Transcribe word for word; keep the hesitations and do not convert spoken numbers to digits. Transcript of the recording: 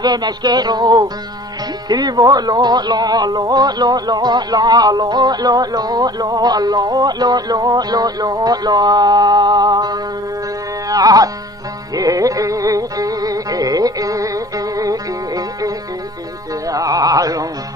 مشكيرو كريفو لو لو لو لو لو لو لو لو لو لو لو لو لو لو لو.